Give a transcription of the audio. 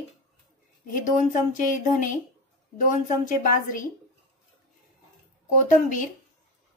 हे 2 चमचे धने, 2 चमचे बाजरी, कोथिंबीर.